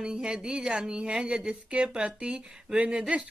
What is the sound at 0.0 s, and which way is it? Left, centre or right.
Speech, centre.